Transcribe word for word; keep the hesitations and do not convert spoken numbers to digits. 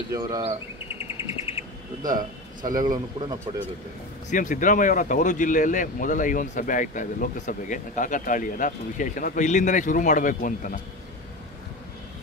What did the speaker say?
ಅವರ ಸಲಹೆಗಳನ್ನು ಕೂಡ ನಾವು ಪಡೆಯೋದಕ್ಕೆ. ಸಿ ಎಂ ಸಿದ್ದರಾಮಯ್ಯ ಅವರ ತವರು ಜಿಲ್ಲೆಯಲ್ಲೇ ಮೊದಲ ಈ ಒಂದು ಸಭೆ ಆಗ್ತಾ ಇದೆ ಲೋಕಸಭೆಗೆ. ಕಾಕತಾಳೀಯನ ಅಥವಾ ವಿಶೇಷನ ಅಥವಾ ಇಲ್ಲಿಂದನೇ ಶುರು ಮಾಡಬೇಕು ಅಂತನ?